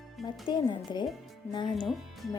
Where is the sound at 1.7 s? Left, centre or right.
Centre.